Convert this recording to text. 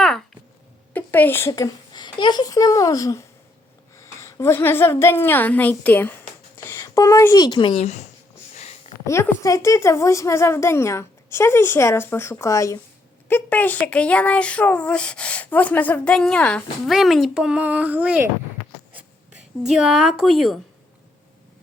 Підписчики, я щось не можу восьме завдання знайти. Поможіть мені. Якось знайти це восьме завдання. Щас іще раз пошукаю. Підписчики, я знайшов восьме завдання. Ви мені помогли. Дякую.